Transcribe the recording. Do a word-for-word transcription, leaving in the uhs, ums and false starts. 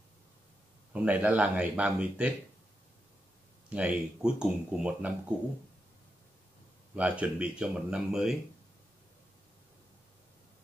Hôm nay đã là ngày ba mươi Tết, ngày cuối cùng của một năm cũ và chuẩn bị cho một năm mới.